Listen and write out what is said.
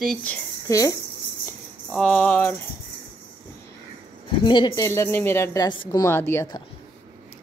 Stitch थे और मेरे टेलर ने मेरा ड्रेस घुमा दिया था।